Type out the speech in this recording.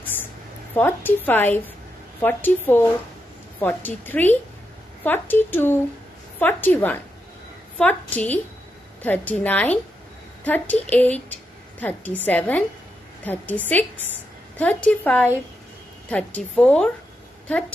45, 44, 43, 42, 41, 40, 39, 38, 37, 36, 35, 34, 30.